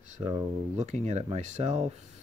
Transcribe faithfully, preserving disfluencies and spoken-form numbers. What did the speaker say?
So looking at it myself,